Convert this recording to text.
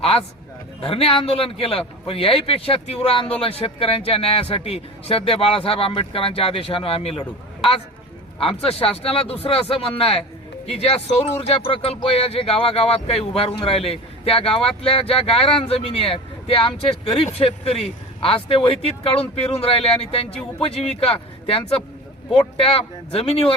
आज धरणे आंदोलन केलं, पण याहीपेक्षा तीव्र आंदोलन शेतकऱ्यांच्या न्यायासाठी श्रद्धेय बाळासाहेब आंबेडकरांच्या आदेशाने आम्ही लढू. आज आमचं शासनाला दुसरं असं म्हणणं आहे की ज्या सौर ऊर्जा प्रकल्प या जे गावागावात काही उभारून राहिले, त्या गावातल्या ज्या गायरान जमिनी आहेत, ते आमचे गरीब शेतकरी आज ते वैतीत काढून पेरून राहिले आणि त्यांची उपजीविका, त्यांचं पोट त्या जमिनीवर.